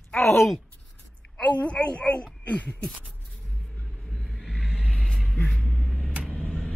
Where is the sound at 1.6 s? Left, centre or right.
Left.